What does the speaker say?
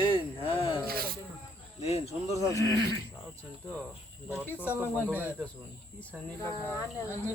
দিন, হ্যাঁ দিন, সুন্দর চালছেন। চালছেন তো। কি চাললাম বন্ধ করে দিতেছুন। কি সানি লাগা।